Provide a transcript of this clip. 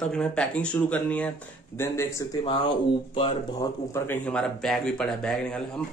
अभी हमें पैकिंग शुरू करनी है। Then देख सकते हैं वहाँ ऊपर, बहुत ऊपर कहीं हमारा बैग भी पड़ा है, बैग निकाले हम।